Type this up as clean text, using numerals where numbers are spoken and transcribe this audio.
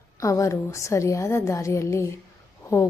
ಅವರು ಸರಿಯಾದ ದಾರಿಯಲ್ಲಿ.